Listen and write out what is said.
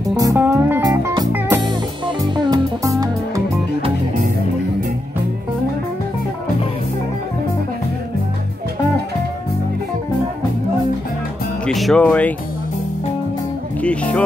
Que show, hein? Que show!